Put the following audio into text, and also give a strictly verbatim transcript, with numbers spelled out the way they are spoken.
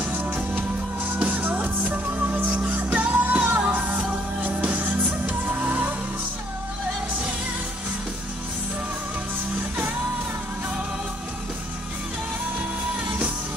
With such the fourth dimension. Such an old.